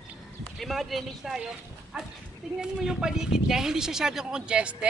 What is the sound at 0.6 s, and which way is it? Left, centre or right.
A woman's voice, centre.